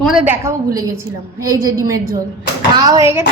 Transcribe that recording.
তোমাদের দেখাবো ভুলে গেছিলাম। এই যে ডিমের ঝোল খাওয়া হয়ে গেছে।